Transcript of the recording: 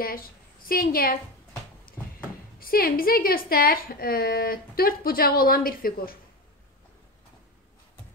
Hüseyn, gəl. Hüseyn, bizə göstər dörd bucağı olan bir fiqur.